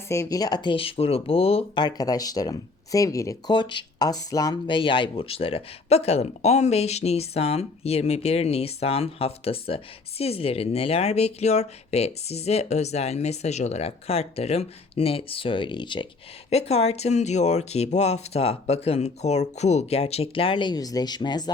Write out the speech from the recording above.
Sevgili Ateş grubu arkadaşlarım, sevgili Koç, Aslan ve Yay burçları. Bakalım 15 Nisan 21 Nisan haftası sizleri neler bekliyor ve size özel mesaj olarak kartlarım ne söyleyecek? Ve kartım diyor ki bu hafta bakın korku, gerçeklerle yüzleşme.